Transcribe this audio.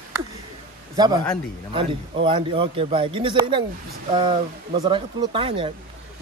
Siapa? Nama Andi, nama Andi. Oh, Andi. Oke, baik. Ini saya ini yang masyarakat perlu tanya.